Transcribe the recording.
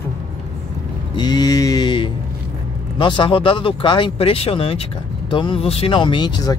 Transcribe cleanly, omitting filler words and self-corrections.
E nossa, a rodada do carro é impressionante, cara. Estamos nos finalmente aqui.